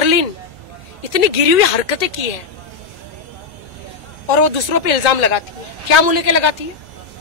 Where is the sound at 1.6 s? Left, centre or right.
Left.